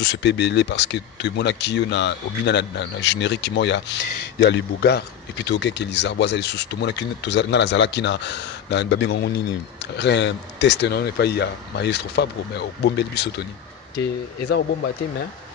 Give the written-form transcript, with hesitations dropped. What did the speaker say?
Mpe ebele, parce que tomonaki yo na obina na générique moko ya Libogar, et puis tokeke Lizarbo aza lisusu. Tomonaki nga nazalaki na babengango nini, test na yo epai ya maestro Fabro, mais obombeli biso toni? Te, eza kobomba te, mais.